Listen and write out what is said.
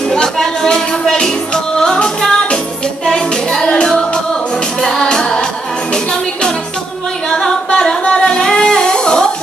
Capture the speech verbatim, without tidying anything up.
Ojalá venga feliz otra, que se sienta y quiera la otra. Que ya mi corazón no hay nada para darle.